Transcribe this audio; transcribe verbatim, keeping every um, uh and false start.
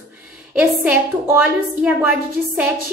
Exceto óleos, e aguarde de sete.